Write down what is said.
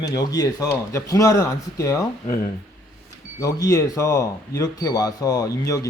여기에서 이제 분할은 안 쓸게요. 네. 여기에서 이렇게 와서 입력이.